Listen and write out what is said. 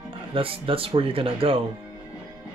That's where you're gonna go.